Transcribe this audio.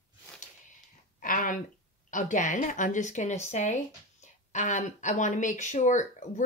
Again, I'm just going to say, I want to make sure